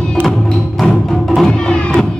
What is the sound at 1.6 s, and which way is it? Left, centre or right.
Music, left.